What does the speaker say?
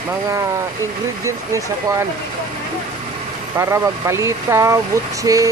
Mga ingredients ni sa kuan para magpalitaw, butse.